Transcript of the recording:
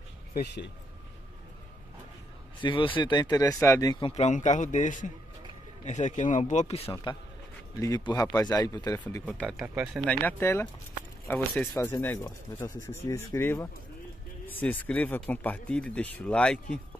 Fechei. Se você tá interessado em comprar um carro desse, essa aqui é uma boa opção, tá? Ligue pro rapaz aí, pro telefone de contato, tá aparecendo aí na tela, pra vocês fazerem negócio. Mas vocês se inscreva, compartilhe, deixe o like.